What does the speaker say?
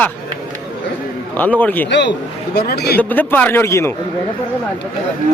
വന്ന് കൊടുക്കി. ഇത് പറഞ്ഞു കൊടുക്കുന്നു.